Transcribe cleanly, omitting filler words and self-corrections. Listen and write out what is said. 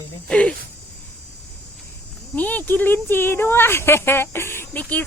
นี่กินลิ้นจีด้วย นี่กิน